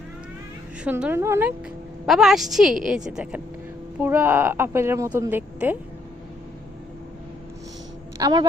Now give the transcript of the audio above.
সুন্দর না অনেক? বাবা আসছি। এই যে দেখেন, পুরো আপেলের মতন দেখতে। আমার।